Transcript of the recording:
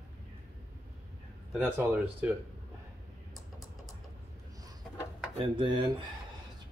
And that's all there is to it. And then